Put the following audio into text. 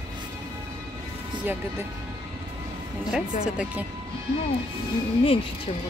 Ягоды. Не нравятся Да. такие? Ну, меньше, чем вот.